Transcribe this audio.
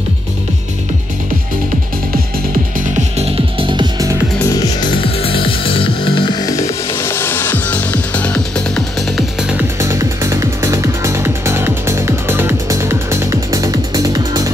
(no speech)